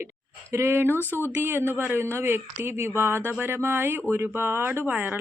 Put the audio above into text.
രേണു സുധി എന്ന് പറയുന്ന വ്യക്തി വിവാദപരമായി ഒരുപാട് വൈറൽ.